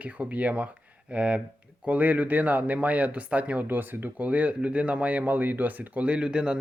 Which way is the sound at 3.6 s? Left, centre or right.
Right.